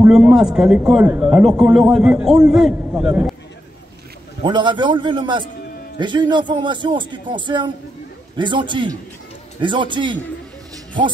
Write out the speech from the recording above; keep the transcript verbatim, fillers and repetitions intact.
Le masque à l'école alors qu'on leur avait enlevé. On leur avait enlevé le masque. Et j'ai une information en ce qui concerne les Antilles. Les Antilles françaises.